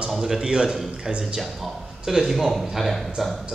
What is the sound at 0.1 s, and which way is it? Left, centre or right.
Speech, centre.